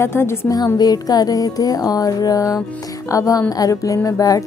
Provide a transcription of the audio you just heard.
था जिसमें हम वेट कर रहे थे और अब हम एरोप्लेन में बैठ।